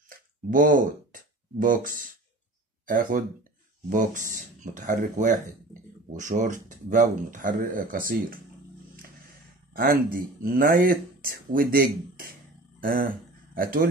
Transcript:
Boat، box، اخد box متحرك واحد و short vowel متحرك قصير. عندي night و dig. هتقول.